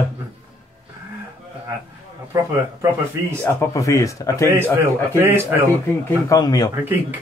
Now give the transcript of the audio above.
A proper feast. A proper feast. A King Kong meal. A King.